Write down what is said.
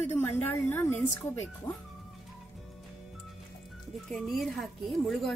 ಇದು ಮಂಡಾಳನ್ನ ನೆನೆಸ್ಕೋಬೇಕು. ಇದಕ್ಕೆ ನೀರು ಹಾಕಿ ಮುಳುಗೋ.